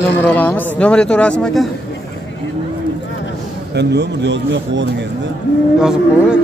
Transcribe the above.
Nomer olamiz. Nomer aytaverasizmi, aka? Ben nomer yozmay qo'yavering endi. Yozib qo'yavering.